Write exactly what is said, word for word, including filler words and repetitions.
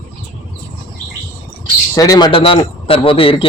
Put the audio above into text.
செடி மட்டும்தான் தற்போது இருக்கிறது.